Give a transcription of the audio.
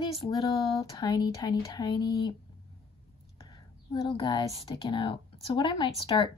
These little tiny, tiny, tiny little guys sticking out. So what I might start